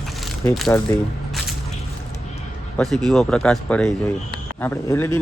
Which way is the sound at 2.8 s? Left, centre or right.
Centre.